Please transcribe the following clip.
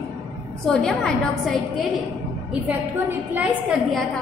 Sodium hydroxide के effect को neutralise कर दिया था।